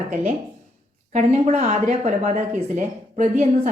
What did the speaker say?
മറക്കല്ലേ. കഠിനംകുളം ആതിര കൊലപാതക കേസിലെ പ്രതി എന്ന്.